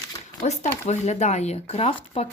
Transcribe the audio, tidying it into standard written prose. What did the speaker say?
Ось так виглядає крафт-пакет.